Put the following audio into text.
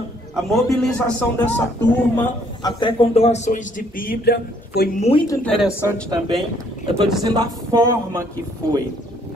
A mobilização dessa turma, até com doações de Bíblia, foi muito interessante também. Eu estou dizendo a forma que foi.